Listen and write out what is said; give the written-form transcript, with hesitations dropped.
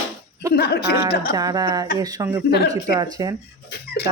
আর যারা এর সঙ্গে পরিচিত আছেন।